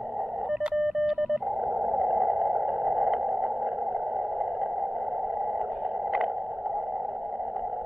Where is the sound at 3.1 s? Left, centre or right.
Centre.